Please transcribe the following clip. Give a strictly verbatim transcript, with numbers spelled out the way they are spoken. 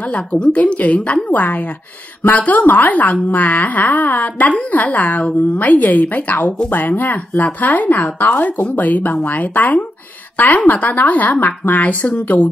Là cũng kiếm chuyện đánh hoài à. Mà cứ mỗi lần mà hả đánh hả là mấy gì mấy cậu của bạn ha, là thế nào tối cũng bị bà ngoại tán. Tán mà ta nói hả mặt mày sưng chù.